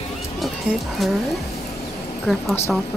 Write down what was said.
Okay, purr. Grandpa Stomper.